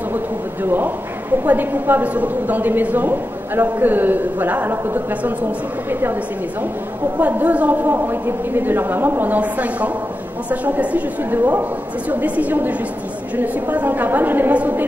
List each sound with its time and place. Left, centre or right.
0.7 s a woman's voice: right
7.2 s a woman's voice: right